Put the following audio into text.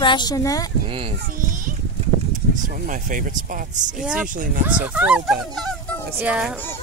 Freixenet. It's one of my favorite spots. It's usually not so full, but that's okay.